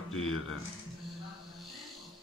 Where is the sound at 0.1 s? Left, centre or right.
Left.